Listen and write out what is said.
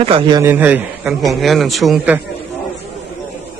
Hetah hianin hei kan hmuh ang hian an chhungte.